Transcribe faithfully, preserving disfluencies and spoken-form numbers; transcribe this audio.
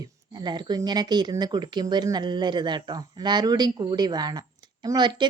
എല്ലാവർക്കും ഇങ്ങനെയൊക്കെ ഇരുന്ന് കുടിക്കുമ്പോൾ ഒരു നല്ലൊരിതാട്ടോ. എല്ലാവരും കൂടിയും കൂടി വേണം. നമ്മൾ ഒറ്റ.